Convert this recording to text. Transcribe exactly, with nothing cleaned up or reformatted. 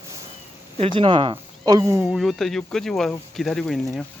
엘진아, 어이구, 요, 요까지 와 기다리고 있네요.